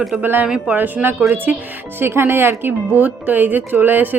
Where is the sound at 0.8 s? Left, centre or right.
Right.